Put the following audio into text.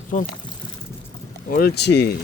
손. 옳지.